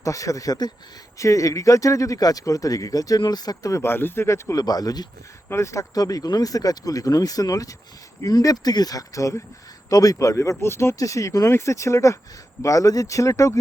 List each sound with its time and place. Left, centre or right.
0.0 s speech: left
1.2 s speech: left
3.8 s speech: left
4.5 s speech: left
5.5 s speech: left
5.9 s speech: left
8.2 s speech: left
9.9 s speech: left
10.6 s speech: left
10.9 s speech: left
11.5 s speech: left
12.6 s speech: left